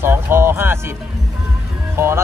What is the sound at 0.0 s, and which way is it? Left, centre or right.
Music, centre.